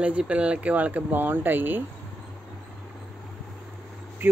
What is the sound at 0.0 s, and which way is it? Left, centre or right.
Speech, centre.